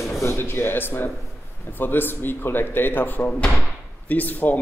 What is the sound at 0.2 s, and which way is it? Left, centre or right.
Speech, left.